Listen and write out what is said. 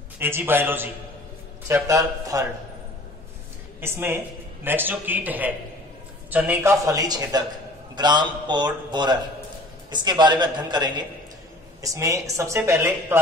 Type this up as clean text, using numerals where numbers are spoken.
AG biology chapter third. इसमें next जो कीट है चने का फली छेदक, ग्राम पॉड बोरर, इसके बारे में अध्ययन करेंगे। इसमें सबसे पहले।